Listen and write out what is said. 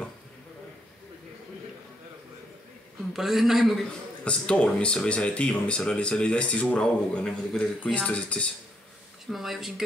Mul pole õrna aimugi. Aga see tool, mis või see diivan, mis seal oli, see oli hästi suure auguga niimoodi kuidagi, kui istusid, siis. Siis ma vajusin.